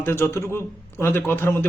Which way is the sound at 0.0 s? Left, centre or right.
Left.